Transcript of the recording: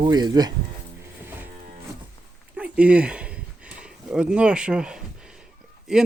Диви. І одно, що. І